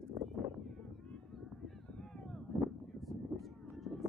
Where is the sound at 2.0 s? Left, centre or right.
Centre.